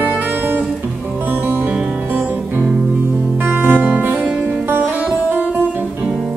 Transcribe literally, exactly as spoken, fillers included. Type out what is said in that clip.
(no speech)